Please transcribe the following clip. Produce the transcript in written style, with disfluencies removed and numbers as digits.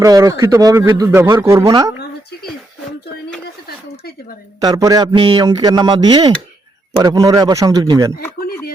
আমরা অরক্ষিতভাবে বিদ্যুৎ ব্যবহার করব না। তারপরে আপনি অঙ্গীকারনামা দিয়ে পরে পুনরায় আবার সংযোগ নেবেন। এখনই।